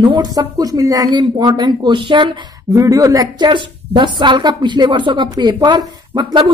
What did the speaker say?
Note सब कुछ मिल जाएंगे, important question, video lectures, 10 साल का पिछले वर्षों का पेपर, मतलब।